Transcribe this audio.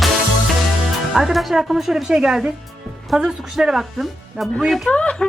Arkadaşlar, aklıma şöyle bir şey geldi. Hazır squishy'lere baktım. Ya bu büyük.